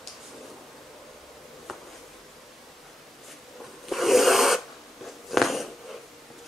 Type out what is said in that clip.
(no speech)